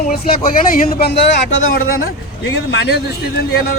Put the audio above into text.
ಉಳಿಸ್ಲಾಕ ಹೋಗ್ಯಾನ, ಹಿಂದೆ ಬಂದ ಆಟೋದ ಹೊಡೆದಾನ. ಈಗ ಇದು ಮಾನ್ಯ ದೃಷ್ಟಿದಿಂದ ಏನಾರ.